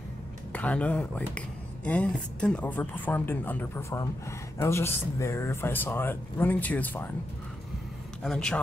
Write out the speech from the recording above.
Kinda like, didn't overperform, didn't underperform. It was just there if I saw it. Running 2 is fine. And then Cha.